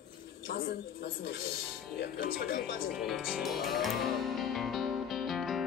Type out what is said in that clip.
맛은 어때요? 약간 설탕 빠진 도넛.